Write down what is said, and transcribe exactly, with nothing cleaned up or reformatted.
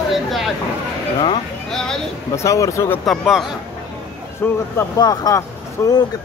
انت علي؟ ها؟ يا علي. بصور سوق الطباخة، سوق الطباخة، سوق.